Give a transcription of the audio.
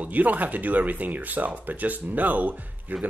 You don't have to do everything yourself, but just know you're going